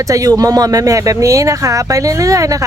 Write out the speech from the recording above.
จะอยู่มอมอแม่ๆแบบนี้นะคะ ไปเรื่อยๆนะคะ